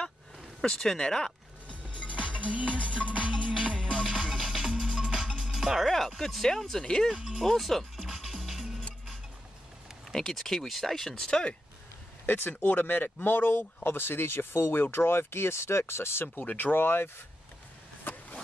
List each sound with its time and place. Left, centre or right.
0.6 s speech: centre
1.8 s music: right
4.0 s music: centre
5.9 s speech: centre
7.2 s speech: centre
7.4 s speech: centre
10.1 s speech: centre
12.6 s speech: left
16.4 s speech: left
16.7 s speech: left
18.1 s a sound: left